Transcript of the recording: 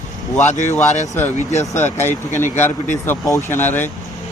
वादळी वाऱ्यासह, विजेसह, काही ठिकाणी गारपिटीसह पाऊस येणार आहे.